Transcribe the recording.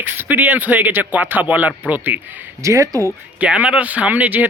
Experience হয়ে গেছে কথা বলার প্রতি। যেহেতু ক্যামেরার সামনে যেহেতু।